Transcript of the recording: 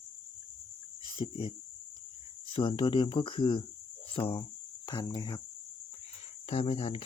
11 ส่วนตัวเดิมก็คือ 2 ทันไหมครับ ถ้าไม่ทัน